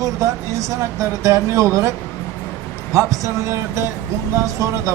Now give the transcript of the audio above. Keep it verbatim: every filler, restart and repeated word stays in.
Buradan İnsan Hakları Derneği olarak hapishanelerde bundan sonra da